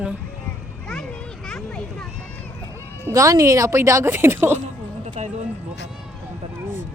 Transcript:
Gani, napay dagat ito. Pupunta tayo doon bukas. Pupunta doon.